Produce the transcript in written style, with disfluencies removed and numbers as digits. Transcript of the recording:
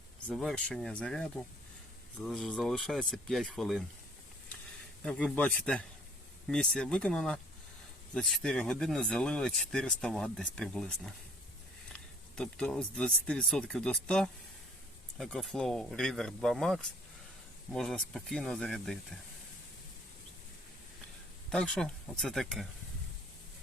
Завершення заряду залишається 5 хвилин. Як ви бачите, місія виконана. За 4 години залили 400 Вт десь приблизно. Тобто з 20% до 100 EcoFlow River 2 Max можна спокійно зарядити. Так що оце таке.